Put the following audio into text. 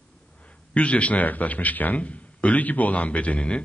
100 yaşına yaklaşmışken ölü gibi olan bedenini